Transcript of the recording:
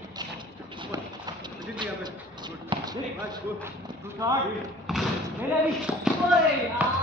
सचिन यहाँ पे। Good. Good shot.